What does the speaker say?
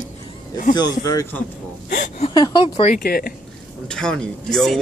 It feels very comfortable. I'll break it. I'm telling you, you'll.